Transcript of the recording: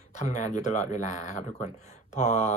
ทำงานอยู่ตลอดเวลาครับทุกคน พอ